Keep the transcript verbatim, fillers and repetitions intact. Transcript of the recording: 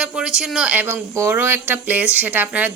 পরিচ্ছন্ন এবং বড় একটা প্লেস, সেটা আপনারা।